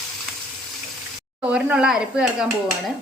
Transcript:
തോരനുള്ള അരപ്പ് ചേർക്കാൻ പോവാണ്.